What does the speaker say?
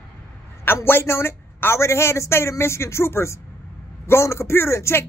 I'm waiting on it. I already had the state of Michigan troopers go on the computer and check.